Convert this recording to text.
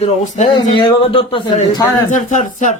অবস্থা। এই মেয়ে বাবা ধরতেছেন, ছাড়েন। Sir sir sir.